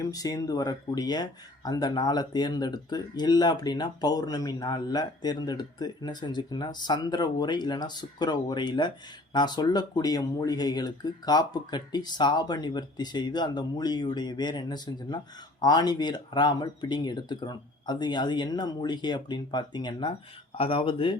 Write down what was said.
சேர்ந்து வரக்கூடிய அந்த நாளை தேர்ந்தெடுத்து, இல்லை அப்படின்னா பௌர்ணமி நாளில் தேர்ந்தெடுத்து என்ன செஞ்சுக்குன்னா சந்திர உரை இல்லைன்னா சுக்கிர உரையில் நான் சொல்லக்கூடிய மூலிகைகளுக்கு காப்பு கட்டி சாப நிவர்த்தி செய்து அந்த மூலிகையுடைய வேர் என்ன செஞ்சுன்னா ஆணி வேர் அறாமல் பிடுங்கி எடுத்துக்கிறோம். அது என்ன மூலிகை அப்படின்னு பார்த்தீங்கன்னா, அதாவது